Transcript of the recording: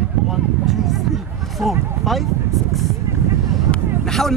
1 2 3 4 5 6. نحاول.